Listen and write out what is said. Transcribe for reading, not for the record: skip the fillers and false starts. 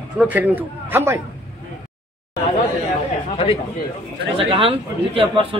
No khe ri thou. Hambai. Kaham, media person.